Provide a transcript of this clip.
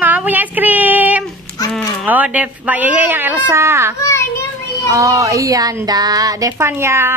Mau punya es krim. Oh, Mbak Yeye yang Elsa. Oh iya, ndak. Devan yang.